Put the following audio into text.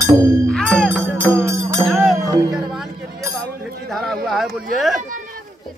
के लिए बाबू भेटी धारा हुआ है बोलिए।